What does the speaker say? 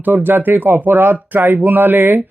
আন্তর্জাতিক অপরাধ ট্রাইব্যুনালে।